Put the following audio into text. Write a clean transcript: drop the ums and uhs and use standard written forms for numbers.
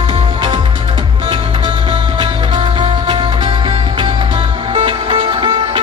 (no speech)